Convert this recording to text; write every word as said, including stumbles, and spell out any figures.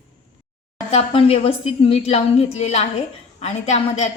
आता आपण व्यवस्थित मीठ लावून घेतलेलं आहे आणि त्यामध्ये आता.